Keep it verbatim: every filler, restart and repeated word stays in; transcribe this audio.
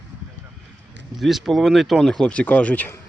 Дві з половиною тонни, хлопці кажуть.